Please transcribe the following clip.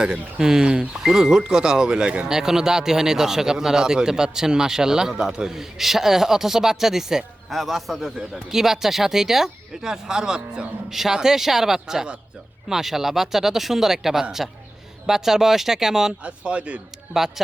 দেখেন। কোনো ঝুট কথা হবে না কেন। এখনো দাঁতই হয় নাই দর্শক, আপনারা এখনো দাঁত হয়নি। দেখতে পাচ্ছেন মাশাআল্লাহ। এখনো দাঁত হয়নি। অথচ বাচ্চা দিছে। হ্যাঁ, বাচ্চা দিয়েছে, দেখেন। কি বাচ্চা সাথে এটা? এটা ষাঁড় বাচ্চা। সাথে ষাঁড় বাচ্চা। ষাঁড় বাচ্চা। মাশাআল্লাহ, বাচ্চাটা তো সুন্দর একটা বাচ্চা। বাচ্চার বয়সটা কেমন? আজ 6 দিন। বাচ্চা।